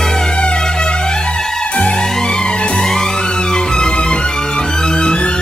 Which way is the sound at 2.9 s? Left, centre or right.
Centre.